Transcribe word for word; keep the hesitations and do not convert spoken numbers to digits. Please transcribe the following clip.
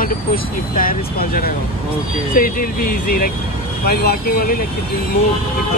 To push if tire is punctured and all. Okay. So it will be easy. Like while walking only, like it will move.